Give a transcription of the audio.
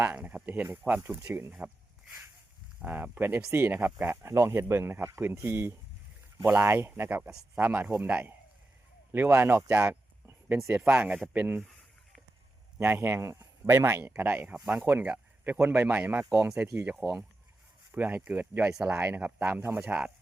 างนะครับ จะเห็นในความชุ่มชื้นนะครับ เพื่อน FC นะครับก็ลองเฮ็ดเบิ่งนะครับ พื้นที่ บ่หลายนะครับก็สามารถห่มได้ หรือว่านอกจากเป็นเศษฟางก็จะเป็น หญ้าแห้งใบไม้ก็ได้ครับ บางคนก็ไปค้นใบไม้มากองใส่ที่เจ้าของ เพื่อให้เกิดย่อยสลายนะครับ ตามธรรมชาติ